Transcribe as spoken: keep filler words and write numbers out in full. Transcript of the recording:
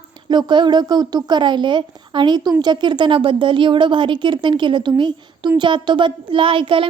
लोक एवढं कौतुक करायले आणि तुमच्या कीर्तनाबद्दल एवढं भारी कीर्तन केलं तुम्ही, तुमच्या आतोबाला ऐकायला.